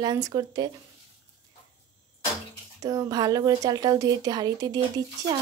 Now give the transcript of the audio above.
Lunch করতে। তো ভালো করে চালটাল ধুয়ে হাঁড়িতে দিয়ে দিচ্ছি।